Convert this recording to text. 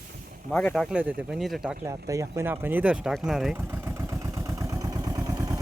मागे टाकले होते ते पण इथं टाकले, आता या पण आपण इथंच टाकणार आहे.